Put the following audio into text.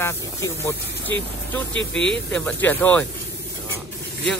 Ta chỉ chịu một chút chi phí tiền vận chuyển thôi. Đó. Riêng.